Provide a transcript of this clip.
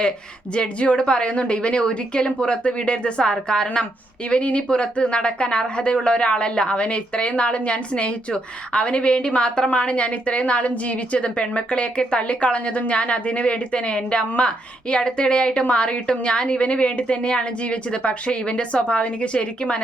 ജഡ്ജിയോട് പറയുന്നുണ്ട്, ഇവനെ ഒരിക്കലും പുറത്ത് വിടരുത് സാർ, കാരണം ഇവനിനി പുറത്ത് നടക്കാൻ അർഹതയുള്ള ഒരാളല്ല. അവനെ ഇത്രയും നാളും ഞാൻ സ്നേഹിച്ചു, അവന് വേണ്ടി മാത്രമാണ് ഞാൻ ഇത്രയും നാളും ജീവിച്ചതും പെൺമക്കളെയൊക്കെ തള്ളിക്കളഞ്ഞതും ഞാൻ അതിനു വേണ്ടി തന്നെ. എന്റെ അമ്മ ഈ അടുത്തിടെയായിട്ട് മാറിയിട്ടും ഞാൻ ഇവന് വേണ്ടി തന്നെയാണ് ജീവിച്ചത്. പക്ഷേ ഇവന്റെ സ്വഭാവം എനിക്ക് ശരിക്കും